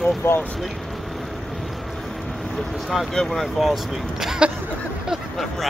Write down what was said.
Don't fall asleep. It's not good when I fall asleep.